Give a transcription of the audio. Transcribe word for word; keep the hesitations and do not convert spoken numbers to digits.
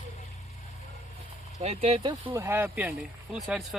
రైతు అయితే full happy అండి, ఫుల్ సాటిస్ఫై.